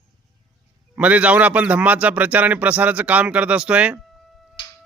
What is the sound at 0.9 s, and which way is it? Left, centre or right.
A man's voice, right.